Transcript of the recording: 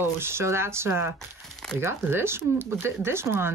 So that's we got this one.